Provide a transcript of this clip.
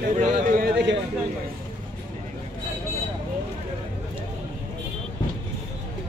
এদিকে।